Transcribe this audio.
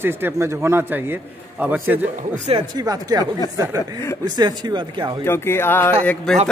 Step में जो होना चाहिए। अब बच्चे उससे अच्छी बात क्या होगी सर, उससे अच्छी बात क्या होगी, क्योंकि एक बेहतर।